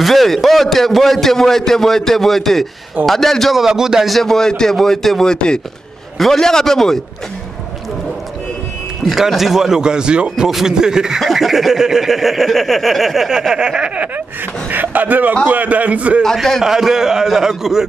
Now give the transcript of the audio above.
Ve oyo te, boye te, boye te, boye te, boye te. Adel Joko bagu danger, boye te, boye te, boye te. Ve oliaka mpe boye. Quand tu vois l'occasion, profitez. Ade bakuya danse. Ade. Ade.